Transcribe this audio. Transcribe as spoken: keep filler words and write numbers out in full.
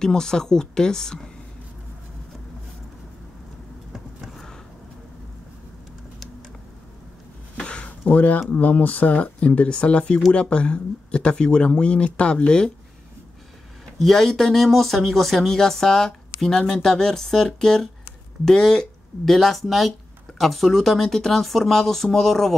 Últimos ajustes. Ahora vamos a enderezar la figura. Esta figura es muy inestable. Y ahí tenemos, amigos y amigas, a finalmente a Berserker de The Last Knight absolutamente transformado su modo robot.